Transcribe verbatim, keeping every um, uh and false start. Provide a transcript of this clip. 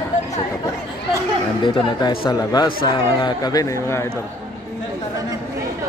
So ito po. Nandito na tayo sa labas sa mga kabini, mga idol.